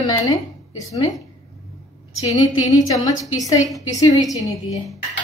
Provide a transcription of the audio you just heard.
मैंने इसमें चीनी 3 ही चम्मच पीसी हुई चीनी दी है।